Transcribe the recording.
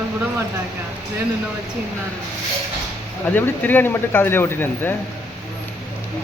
விட மாட்டாங்க, வேணும்னா வச்சு இருந்தாரு. அது எப்படி திருகாணி மட்டும் காதுலயே ஓட்டின்னு இருந்து?